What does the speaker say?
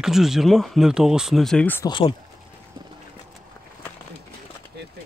220 09 08 90.